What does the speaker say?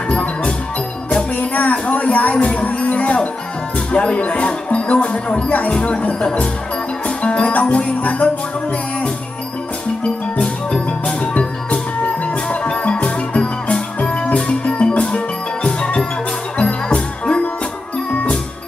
เดี๋ยวปีหน้าเขาย้ายเวทีแล้ว ย้ายไปอยู่ไหนอ่ะ โน่นถนนใหญ่โน่น ไม่ต้องวิ่งกันรถมอรถเมล์